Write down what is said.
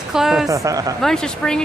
Close, bunch of spring